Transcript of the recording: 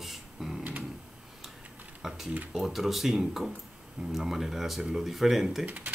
aquí otro 5, una manera de hacerlo diferente.